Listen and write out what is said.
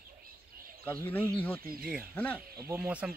कभी नहीं भी होती। जी हाँ। है ना, वो मौसम।